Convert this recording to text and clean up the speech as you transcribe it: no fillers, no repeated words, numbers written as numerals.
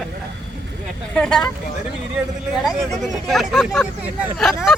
എടാ, ഇത് വീഡിയോ എടുത്തില്ലെങ്കിൽ പിന്നെ.